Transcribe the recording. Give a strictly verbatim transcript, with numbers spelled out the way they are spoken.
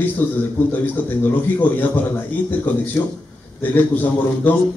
Listos desde el punto de vista tecnológico ya para la interconexión del Ecu Samborondón.